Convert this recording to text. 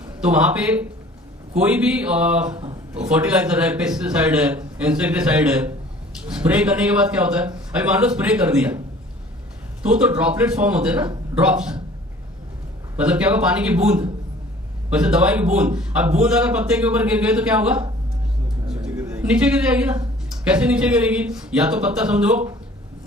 तो वहां पे कोई भी फर्टिलाइजर है, पेस्टिसाइड है, इंसेक्टिसाइड है, स्प्रे करने के बाद क्या होता है? अभी मान लो स्प्रे कर दिया तो ड्रॉपलेट्स फॉर्म होते हैं ना, ड्रॉप्स, मतलब क्या होगा, पानी की बूंद, वैसे दवाई की बूंद। अब बूंद अगर पत्ते के ऊपर गिर गई तो क्या होगा? नीचे गिर जाएगी ना। कैसे नीचे गिरेगी? या तो पत्ता समझो।